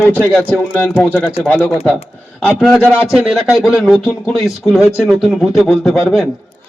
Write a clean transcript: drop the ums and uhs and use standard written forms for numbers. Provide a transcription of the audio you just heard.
পৌঁছে গেছে, উন্নয়ন পৌঁছে গেছে, ভালো কথা। আপনারা যারা আছেন এলাকায় বলে নতুন কোন স্কুল হয়েছে নতুন বুথে বলতে পারবেন?